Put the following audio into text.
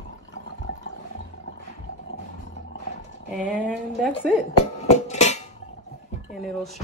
And that's it. And it'll